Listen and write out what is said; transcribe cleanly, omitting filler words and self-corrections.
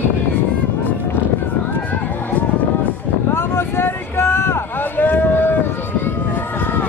Vamos, Erika!